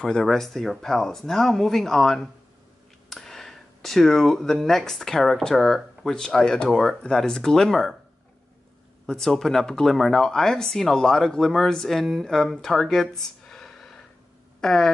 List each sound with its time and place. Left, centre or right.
0.0 s speech: centre
9.0 s speech: centre